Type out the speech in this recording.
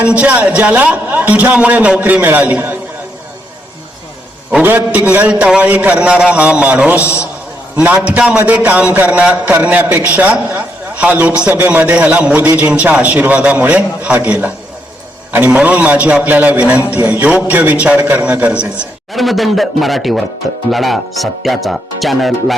ज्याला तुझ्यामुळे नोकरी मिळाली. उगत टिंगल टवाळी करणारा हा माणूस नाटकामध्ये काम करण्यापेक्षा हा लोकसभेमध्ये ह्याला मोदीजींच्या आशीर्वादामुळे हा गेला. आणि म्हणून माझी आपल्याला विनंती आहे, योग्य विचार करणं गरजेचं आहे. कर्मदंड मराठी वर्त, लढा सत्याचा चॅनल.